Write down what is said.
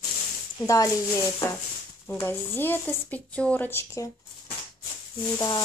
Далее это газеты с пятерочки. Да.